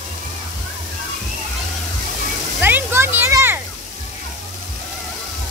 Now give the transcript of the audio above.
Varun, go nearer.